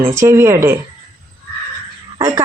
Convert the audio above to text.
ചെവിയേട്. അത്.